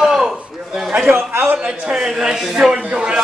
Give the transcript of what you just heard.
I go out, I turn, and I just go and go right.